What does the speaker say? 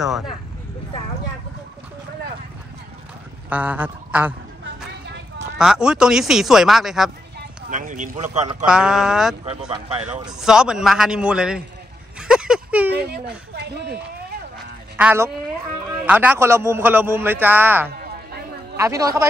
อด ลูกสาวยางกุตุกุตุมาแล้ว ปลาอ่ะปลาอุ้ยตรงนี้สีสวยมากเลยครับ นั่งอยู่หินพุละก้อนละก้อน ป๊าด ค่อยบ่บังไปแล้ว ซ้อมเหมือนมาฮันนีมูนเลยนี่ เต็มเลยดูดิ อ่ะลบเอาหน้าคนละมุมคนละมุมเลยจ้าอ่ะพี่โน้ตเข้าไป